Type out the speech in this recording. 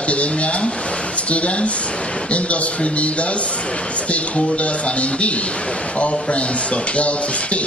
Academia, students, industry leaders, stakeholders, and indeed all friends of Delta State.